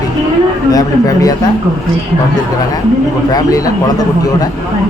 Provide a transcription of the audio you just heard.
Family ஃபேமிலியாக தான் வந்திருக்கிறாங்க. உங்கள் ஃபேமிலியில் குழந்தை குட்டியோட.